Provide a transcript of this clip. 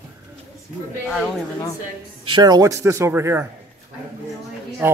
I don't even know. Cheryl, what's this over here? I have no idea. Oh.